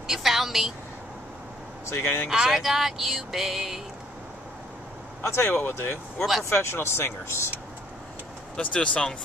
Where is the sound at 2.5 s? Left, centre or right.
Centre.